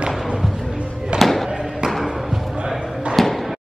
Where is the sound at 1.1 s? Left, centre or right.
Right.